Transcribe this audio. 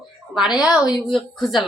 বাড়িয়া ওই খুঁজে।